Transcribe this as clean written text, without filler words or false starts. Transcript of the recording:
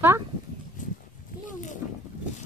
Qua?